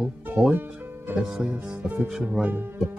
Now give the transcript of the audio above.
Poet, essayist, a fiction writer, but